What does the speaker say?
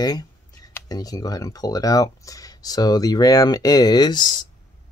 Okay, then you can go ahead and pull it out. So the RAM is